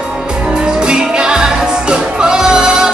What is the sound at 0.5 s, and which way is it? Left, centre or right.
Music, right.